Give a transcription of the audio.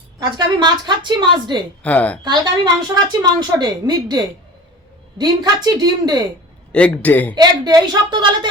আজকে আমি মাছ খাচ্ছি মাছ ডে। হ্যাঁ। কালকে আমি মাংস খাচ্ছি মাংস day, meet day. ডিম খাচ্ছি ডিম day, egg day. Egg day. এই সব তো তাহলে তো।